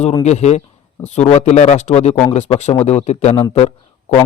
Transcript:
बुरंगे हे सुरुवातीला राष्ट्रवादी काँग्रेस पक्षामध्ये होते, त्यानंतर.